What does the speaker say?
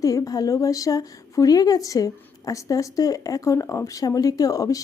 ভালোবাসা ফুরিয়ে গেছে? আস্তে আস্তে এখন শ্যামলীকে।